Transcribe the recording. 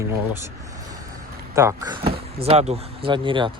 Змінювалося. Так, ззаду, задній ряд.